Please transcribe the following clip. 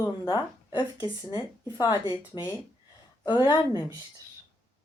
Öfkesini ifade etmeyi öğrenmemiştir.